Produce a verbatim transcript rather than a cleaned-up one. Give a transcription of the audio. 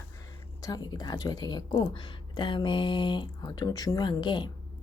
그쵸? 여기 놔줘야 되겠고, 그 다음에 어, 좀 중요한 게.